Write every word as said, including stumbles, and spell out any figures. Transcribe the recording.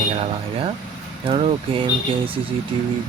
င်္ဂလာပါခင်ဗျာ။ကျွန်တော်တို့ K M K C C T V။